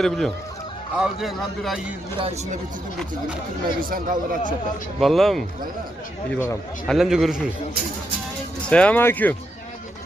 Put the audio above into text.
Biliyorum. Aldığın an bir ay 100 bir ay içinde bitirdim bitirdim. Bitirmediysen kaldır at çöpe. Vallahi mi? Vallahi. İyi bakalım. Halil amca, görüşürüz. Selamünaleyküm.